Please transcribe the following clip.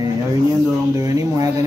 Ya viniendo de donde venimos, ya tenemos.